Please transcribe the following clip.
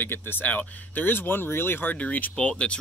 To get this out. There is one really hard to reach bolt that's